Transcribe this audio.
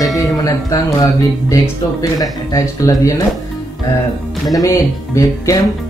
එක එහෙම නැත්නම් ඔයාගේ ඩෙස්ක්ටොප් එකට ඇටච් කරලා තියෙන මෙන්න මේ වෙබ්කැම්.